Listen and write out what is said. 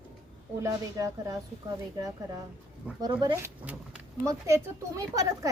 ओला वेगळा करा, सुका वेगळा करा, बरोबर आहे? मग त्याचं तुम्ही परत काय?